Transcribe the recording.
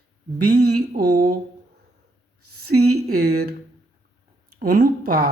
BOC এর অনুপাত।